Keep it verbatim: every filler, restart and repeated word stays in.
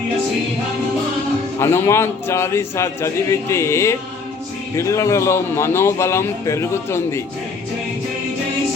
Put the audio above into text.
హనుమాన్ చాలీసా చదివితే పిల్లలలో మనోబలం పెరుగుతుంది.